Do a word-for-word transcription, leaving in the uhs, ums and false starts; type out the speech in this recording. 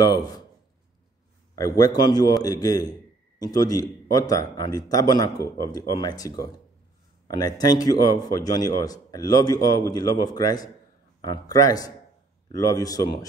Love. I welcome you all again into the altar and the tabernacle of the Almighty God. And I thank you all for joining us. I love you all with the love of Christ, and Christ love you so much.